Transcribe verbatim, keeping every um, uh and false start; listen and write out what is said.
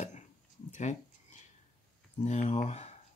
Okay, now.